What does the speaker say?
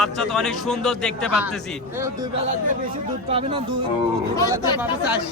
বাচ্চা তো অনেক সুন্দর দেখতে পাচ্তেছি। দুই বেলা দিয়ে বেশি দুধ পাবে না, দুই বেলা দিয়ে পাবে।